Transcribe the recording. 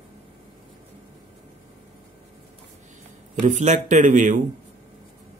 Reflected wave.